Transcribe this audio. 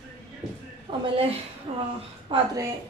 ಆಮೇಲೆ ಪಾತ್ರೆ.